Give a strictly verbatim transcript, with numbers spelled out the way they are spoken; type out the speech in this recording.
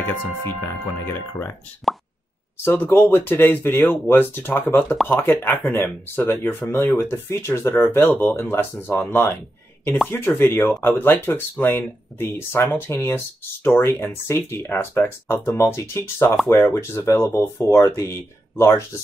I get some feedback when I get it correct. So the goal with today's video was to talk about the POCKIT acronym so that you're familiar with the features that are available in Lessons Online. In a future video, I would like to explain the simultaneous story and safety aspects of the MultiTeach software, which is available for the large